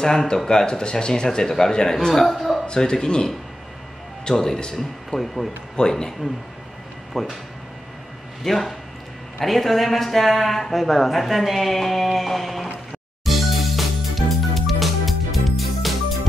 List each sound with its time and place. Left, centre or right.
0.0 s speech: centre
2.3 s a sound: centre
2.6 s speech: left; by 5.5 s centre
5.8 s speech: centre
7.2 s speech: centre
8.5 s speech: centre
13.2 s music: centre